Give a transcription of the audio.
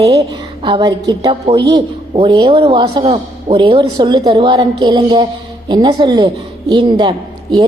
அவர்கிட்ட போய் ஒரே ஒரு வாசகம், ஒரே ஒரு சொல்லு தருவாரன்னு கேளுங்க. என்ன சொல்லு? இந்த